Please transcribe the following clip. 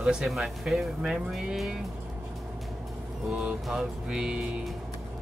I would say my favorite memory will probably be.